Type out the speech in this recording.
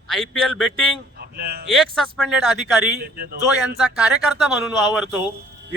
IPL betting, एक suspended अधिकारी जो यांचा कार्यकर्ता म्हणून वावरतो.